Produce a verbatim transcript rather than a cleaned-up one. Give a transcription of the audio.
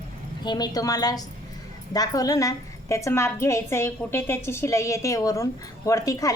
हे मी तुम्हाला दाखवलं ना, त्याचं माप घ्यायचं आहे. कुठे त्याची शिलाई येते वरून वरती खाली.